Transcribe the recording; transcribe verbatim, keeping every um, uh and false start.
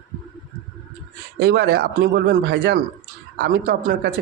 এইবারে আপনি বলবেন, ভাইজান, আমি তো আপনার কাছে।